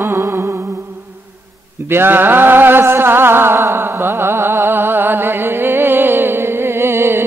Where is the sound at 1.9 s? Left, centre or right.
Right.